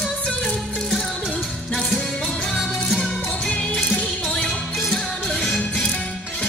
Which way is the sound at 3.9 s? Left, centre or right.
Centre.